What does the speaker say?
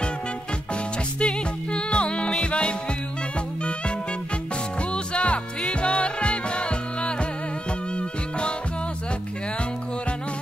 Dicesti non mi vai più. Scusa, ti vorrei parlare di qualcosa che ancora non.